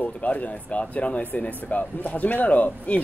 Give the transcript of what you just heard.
とかあるじゃないですか。あちらの SNS とか。本当始めたらいいん。